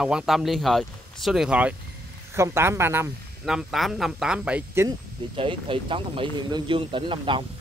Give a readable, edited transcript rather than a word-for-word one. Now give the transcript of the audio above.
Quan tâm liên hệ số điện thoại 0835 585879, địa chỉ thị trấn Thẩm Mỹ, huyện Đơn Dương, tỉnh Lâm Đồng.